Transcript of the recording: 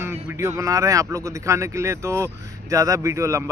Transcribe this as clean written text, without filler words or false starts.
Video बना रहे हैं आप लोग को दिखाने के लिए, तो ज़्यादा वीडियो लंबा।